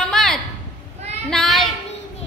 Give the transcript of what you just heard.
मत नाही.